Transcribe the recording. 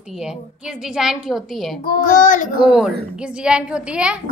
है। किस डिजाइन की होती है? गोल। गोल। किस डिजाइन की होती है?